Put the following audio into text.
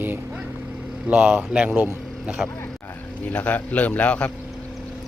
รอแรงลมนะครับนี่แล้วครับเริ่มแล้วครับ